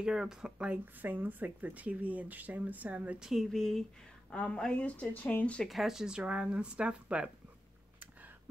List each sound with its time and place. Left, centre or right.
0.0 s speech: centre
3.2 s speech: centre
5.7 s speech: centre